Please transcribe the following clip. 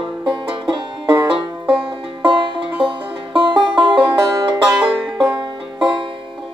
(no speech)